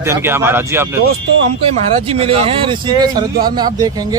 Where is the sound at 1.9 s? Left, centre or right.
Right.